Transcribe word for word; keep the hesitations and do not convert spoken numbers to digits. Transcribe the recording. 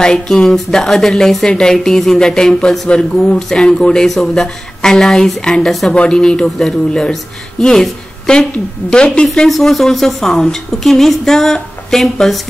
By kings. The other lesser deities in the temples were gods and goddesses of the allies and the subordinate of the rulers. Yes, that, that difference was also found. Okay, means the temples.